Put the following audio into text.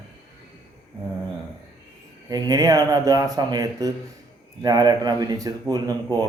എങ്ങനെയാണ് അത് ആ സമയത്ത് ലാലേട്ടൻ അഭിനയിച്ചത് പോലും നമുക്ക്.